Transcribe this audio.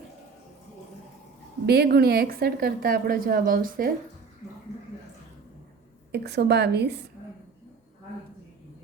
2 ગુણ્યા 61 કરતાં આપણો જવાબ આવશે 122.